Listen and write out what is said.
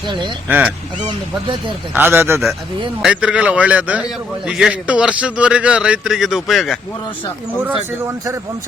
ಹೇಳಿ ಅದು ಒಂದು ಬದ್ಧತೆ ಇರ್ತೈತೆ. ಅದ. ಅದು ಏನ್ ರೈತರಿಗೆಲ್ಲ ಒಳ್ಳೇದು. ಈಗ ಎಷ್ಟು ವರ್ಷದವರೆಗೆ ರೈತರಿಗೆ ಇದು ಉಪಯೋಗ? 3 ವರ್ಷ. ಈ 3 ವರ್ಷ ಇದು ಒಂದ್ಸರಿ ಪಂಪ್.